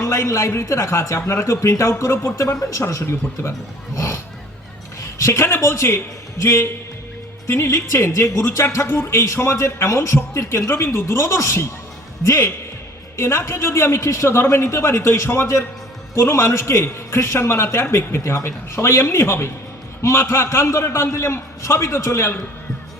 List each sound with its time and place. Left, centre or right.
0.0 s a man's voice: left
2.4 s a man's voice: left